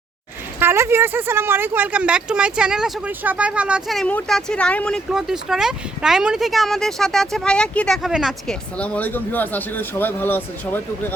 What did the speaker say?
Hello viewers, আসসালামু আলাইকুম, welcome back to my channel. আশা করি সবাই ভালো আছেন। এই মুহূর্তে আছি রাহিমণি ক্লথ স্টোরে। রাহিমণি থেকে আমাদের সাথে আছে ভাইয়া, কি দেখাবেন আজকে? আসসালামু আলাইকুম ভিউয়ার্স, আশা করি সবাই ভালো আছেন। সবাই টুকরে।